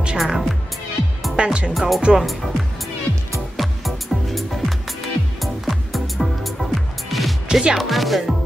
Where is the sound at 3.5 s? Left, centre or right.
Centre.